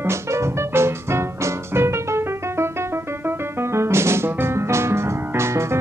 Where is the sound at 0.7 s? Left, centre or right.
Right.